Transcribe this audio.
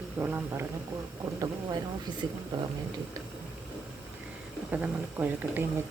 കൊള്ളാൻ പറഞ്ഞു, കൊണ്ടുപോകാൻ, ഓഫീസിൽ കൊണ്ടുപോകാൻ വേണ്ടിയിട്ട്. അപ്പോൾ നമ്മൾ കുഴക്കട്ടയും.